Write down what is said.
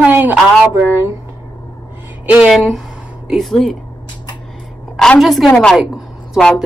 Playing Auburn, and it's lit. I'm just gonna like vlog.